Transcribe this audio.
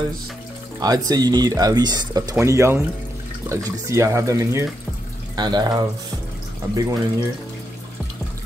I'd say you need at least a 20 gallon. As you can see, I have them in here, and I have a big one in here.